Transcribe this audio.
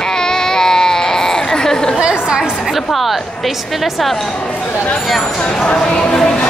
Sorry. Apart. They split us up. Yeah.